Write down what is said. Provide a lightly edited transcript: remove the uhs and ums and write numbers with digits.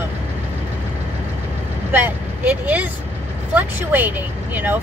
But it is fluctuating, you know,